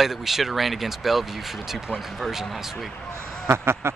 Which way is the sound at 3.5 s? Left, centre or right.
Right.